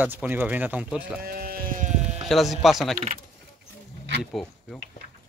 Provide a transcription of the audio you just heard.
Tá disponível à venda, estão todos lá. Deixa elas ir passando aqui de pouco, viu?